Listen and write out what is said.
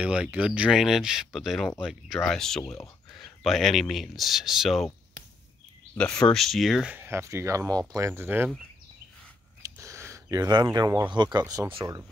They like good drainage, but they don't like dry soil by any means. So the first year after you got them all planted in, you're then going to want to hook up some sort of